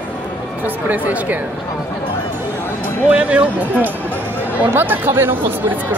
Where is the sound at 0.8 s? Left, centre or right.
Right.